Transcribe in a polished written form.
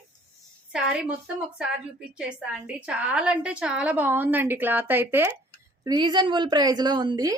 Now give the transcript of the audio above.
శారీ మొత్తం ఒకసారి చూపించేస్తా అండి. చాలా అంటే చాలా బాగుందండి క్లాత్ అయితే, రీజనబుల్ ప్రైస్ లో ఉంది.